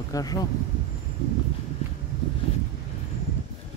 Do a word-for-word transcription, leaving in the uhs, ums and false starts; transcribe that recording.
Покажу.